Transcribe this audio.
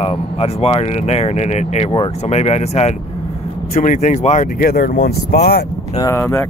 I just wired it in there and then it worked. So maybe I just had too many things wired together in one spot. That